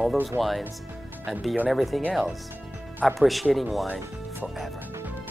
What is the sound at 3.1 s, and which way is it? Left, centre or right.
Speech, centre.